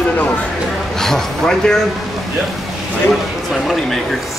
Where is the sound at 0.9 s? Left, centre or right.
Centre.